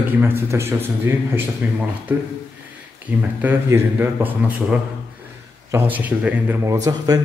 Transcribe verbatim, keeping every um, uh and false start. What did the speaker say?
Qiyməti təkrar üçün deyim, səksən min manatdır. Qiymətdə yerində baxandan sonra rahat şəkildə endirim olacaq və.